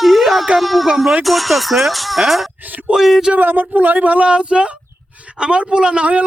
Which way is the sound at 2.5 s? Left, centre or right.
Right.